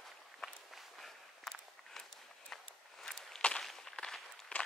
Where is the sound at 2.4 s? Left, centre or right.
Centre.